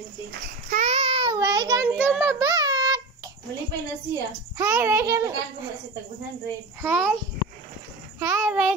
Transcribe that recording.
Hi, welcome to my back. Malipay na siya. Hi, welcome. Tagaan ko na siya tag 100. Hi. Hi, welcome.